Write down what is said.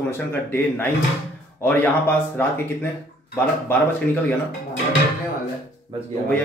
Promotion का day 9 और यहाँ पास रात के कितने 12 बज के निकल गया ना, बज गया। तो भैया।